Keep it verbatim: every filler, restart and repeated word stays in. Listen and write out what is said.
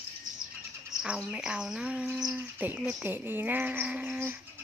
เอาไม่เอานะเตะไม่เตะดีนะ